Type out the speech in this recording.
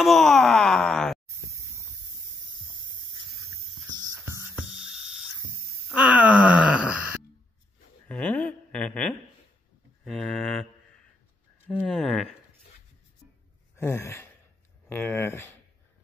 Ah.